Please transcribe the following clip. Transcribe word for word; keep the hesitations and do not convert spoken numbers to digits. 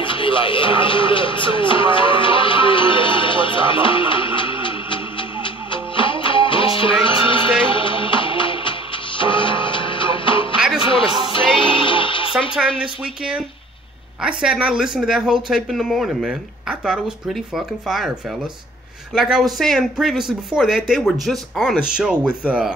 Be like, hey, I do that too, man. You feel me? That's just one time. What is today, Tuesday? I just want to say sometime this weekend, I sat and I listened to that whole tape in the morning, man. I thought it was pretty fucking fire, fellas. Like I was saying previously before that, they were just on a show with uh,